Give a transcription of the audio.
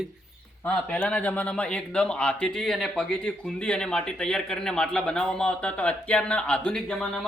હા, પહેલાંના જમાનામાં એકદમ હાથેથી અને પગેથી ખૂંદી અને માટી તૈયાર કરીને માટલા બનાવવામાં આવતા, તો અત્યારના આધુનિક જમાનામાં.